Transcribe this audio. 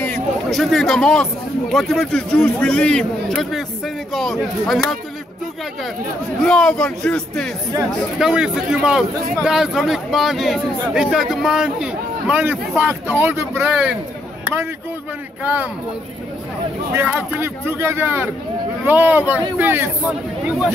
Should be in the mosque. Whatever the Jews believe should be in synagogue, and they have to live together. Love and justice. That way your mouth. That's how make money. It's that money. Money fucked all the brain. Money goes, money comes. We have to live together. Love and peace.